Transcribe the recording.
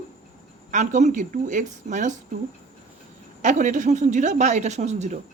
Uncommon কি? Two x minus two. এখন এটা সমান জিরো বা এটা সমান জিরো।